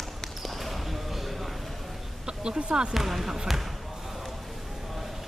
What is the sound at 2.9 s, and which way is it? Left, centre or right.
Speech, centre.